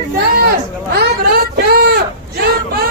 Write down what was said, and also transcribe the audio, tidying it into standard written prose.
Agro.